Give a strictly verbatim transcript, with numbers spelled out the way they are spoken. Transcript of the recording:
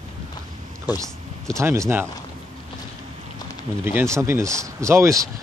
Of course, the time is now. When you begin something, is there's always